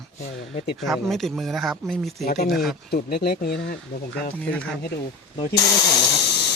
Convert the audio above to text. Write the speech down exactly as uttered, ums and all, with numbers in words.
ใช่ไม่ติดมือ ครับ ไม่ติดมือนะครับ ไม่มีสี แล้วก็มี ติดนะครับ จุดเล็กๆนี้นะฮะเดี๋ยวผมจะ ครับตรงนี้นะครับ ให้ดู โดยที่ไม่ต้องถอดนะครับ